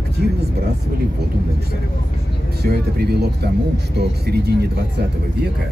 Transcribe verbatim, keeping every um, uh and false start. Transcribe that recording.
Активно сбрасывали в воду мусор. Все это привело к тому, что к середине двадцатого века.